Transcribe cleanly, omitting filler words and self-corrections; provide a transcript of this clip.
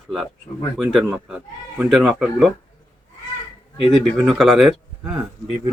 Winter muffler, winter মাফলারগুলো এই যে বিভিন্ন কালারের, হ্যাঁ, বিভিন্ন।